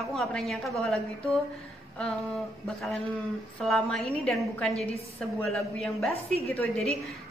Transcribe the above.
Aku nggak pernah nyangka bahwa lagu itu bakalan selama ini dan bukan jadi sebuah lagu yang basi gitu. Jadi.